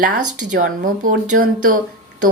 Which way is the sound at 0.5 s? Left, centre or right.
Right.